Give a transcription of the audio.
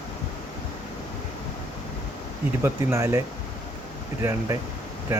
24/2.